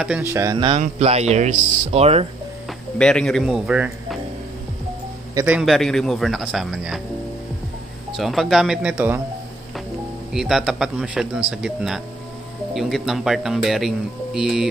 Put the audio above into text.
Natin siya ng pliers or bearing remover. Ito yung bearing remover na kasama niya. So, ang paggamit nito, itatapat mo siya dun sa gitna. Yung gitnang part ng bearing,